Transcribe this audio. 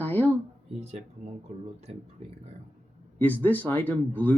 이 제품은 글루텐 프리인가요? Is this item gluten?